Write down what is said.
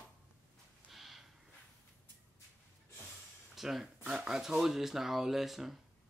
I told you it's not all lesson.